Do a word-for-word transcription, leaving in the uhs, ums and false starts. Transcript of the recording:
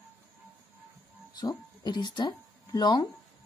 So it is the long.